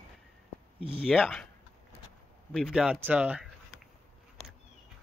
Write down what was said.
Yeah, we've got